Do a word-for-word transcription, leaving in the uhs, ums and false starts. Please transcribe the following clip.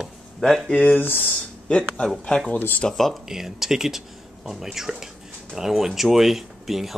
That is it. I will pack all this stuff up and take it on my trip. And I will enjoy being healthy.